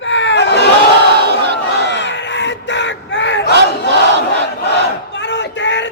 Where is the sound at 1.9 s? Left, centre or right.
Left.